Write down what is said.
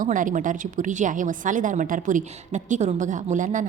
होणारी मटारची पुरी जी आहे, मसालेदार मटारपुरी, नक्की करून बघा. मुलांना.